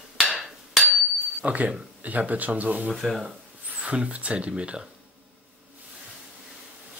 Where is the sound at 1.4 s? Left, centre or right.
Right.